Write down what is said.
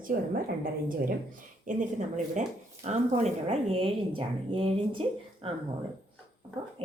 വരുമ്പോൾ 2.5 ഇഞ്ച് വരും. എന്നിട്ട് നമ്മളിവിടെ ആംഹോളിന്റെ അവിടെ 7 ഇഞ്ചാണ്, 7 ഇഞ്ച് ആംഹോൾ. അപ്പോൾ